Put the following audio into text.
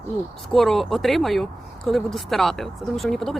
Ну, скоро отримаю, коли буду стирати. Це тому що мені подобається.